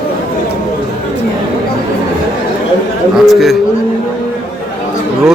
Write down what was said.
আজকে রোদ।